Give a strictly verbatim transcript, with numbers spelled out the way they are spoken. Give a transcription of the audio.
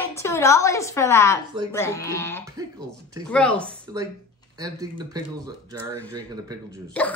Two dollars for that. It's like drinking pickles. It tastes Gross. Like, like emptying the pickles jar and drinking the pickle juice.